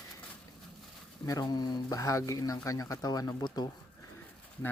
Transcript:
Merong bahagi ng kanyang katawan na buto.